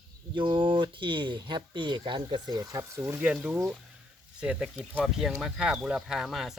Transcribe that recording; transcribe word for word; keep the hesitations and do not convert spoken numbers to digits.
อยู่ที่แฮปปี้การเกษตรครับ ศูนย์เรียนรู้ เศรษฐกิจพอเพียงมะค่าบุรพามหา